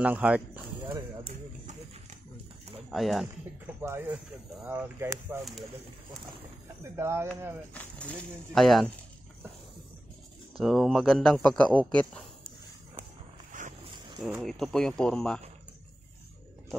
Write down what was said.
Ng heart. Ayan. Ayan. So magandang pagkaukit. So ito po yung forma. Ito.